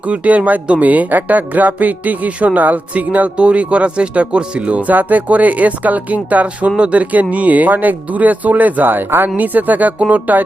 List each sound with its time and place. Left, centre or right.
0.1 s speech: right